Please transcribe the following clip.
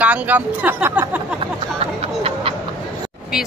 Kang gam ta. Pi.